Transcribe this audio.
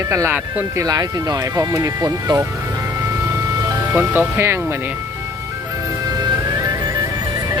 ตลาดคนสิหลายสิหน่อยเพราะมื้อนี้ฝนตก ฝนตกแห้งมื้อนี้